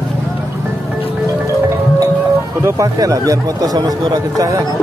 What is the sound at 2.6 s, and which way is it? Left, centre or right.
Speech, right.